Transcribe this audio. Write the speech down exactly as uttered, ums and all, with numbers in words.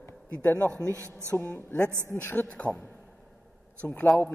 die dennoch nicht zum letzten Schritt kommen, zum Glauben.